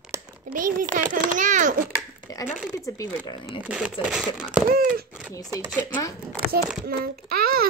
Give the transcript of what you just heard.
The baby's not coming out. I don't think it's a beaver, darling. I think it's a chipmunk. Can you say chipmunk? Chipmunk. Ah!